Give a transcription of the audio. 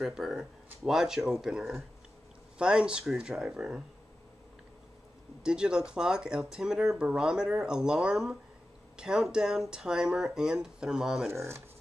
Stripper, watch opener, fine screwdriver, digital clock, altimeter, barometer, alarm, countdown timer, and thermometer.